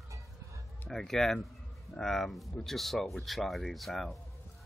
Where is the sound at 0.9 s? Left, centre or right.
Centre.